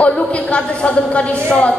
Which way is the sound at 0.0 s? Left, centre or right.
Left.